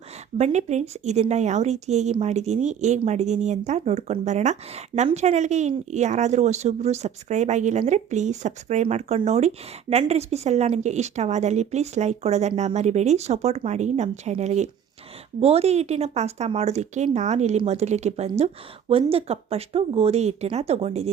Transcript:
ಬನ್ನಿ ಫ್ರೆಂಡ್ಸ್, ಇದನ್ನು ಯಾವ ರೀತಿಯಾಗಿ ಮಾಡಿದ್ದೀನಿ, ಹೇಗೆ ಮಾಡಿದ್ದೀನಿ ಅಂತ ನೋಡ್ಕೊಂಡು ಬರೋಣ. ನಮ್ಮ ಚಾನಲ್ಗೆ ಯಾರಾದರೂ ಹೊಸೊಬ್ಬರು ಸಬ್ಸ್ಕ್ರೈಬ್ ಆಗಿಲ್ಲ ಅಂದರೆ ಪ್ಲೀಸ್ ಸಬ್ಸ್ಕ್ರೈಬ್ ಮಾಡ್ಕೊಂಡು ನೋಡಿ. ನನ್ನ ರೆಸಿಪೀಸ್ ಎಲ್ಲ ನಿಮಗೆ ಇಷ್ಟವಾದಲ್ಲಿ ಪ್ಲೀಸ್ ಲೈಕ್ ಕೊಡೋದನ್ನು ಮರಿಬೇಡಿ, ಸಪೋರ್ಟ್ ಮಾಡಿ ನಮ್ಮ ಚಾನಲ್ಗೆ. ಗೋಧಿ ಹಿಟ್ಟಿನ ಪಾಸ್ತಾ ಮಾಡೋದಕ್ಕೆ ನಾನಿಲ್ಲಿ ಮೊದಲಿಗೆ ಬಂದು 1 ಕಪ್ಪಷ್ಟು ಗೋಧಿ ಹಿಟ್ಟನ್ನು ತೊಗೊಂಡಿದ್ದೀನಿ.